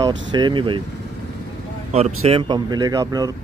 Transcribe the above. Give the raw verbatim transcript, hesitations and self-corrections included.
और सेम ही भाई, और सेम पंप मिलेगा आपने। और।